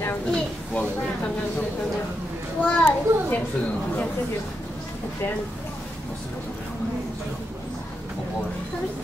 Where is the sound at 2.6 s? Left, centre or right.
Left.